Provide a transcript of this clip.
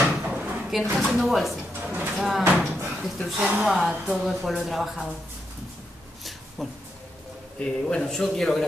Que no está haciendo bolsa, está destruyendo a todo el pueblo trabajador. Bueno, yo quiero agradecer.